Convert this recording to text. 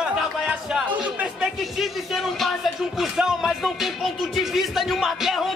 Vai achar. Tudo perspectiva e cê não passa de um cuzão, mas não tem ponto de vista em uma terra.